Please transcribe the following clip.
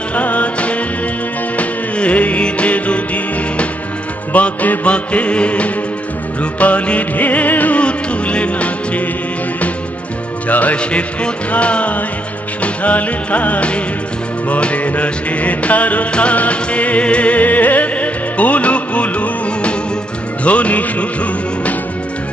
কাছে। এই যে নদী বাঁকে বাঁকে রূপালি ঢেউ তুলে নাচে, যায় সে কোথায় শুধালে তারে, বলে না সে কারো কাছে। কুলু কুলু ধ্বনি শুধু।